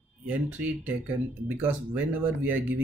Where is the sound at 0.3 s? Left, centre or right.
Right.